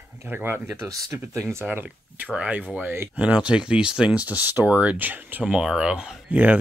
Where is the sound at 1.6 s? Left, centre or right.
Right.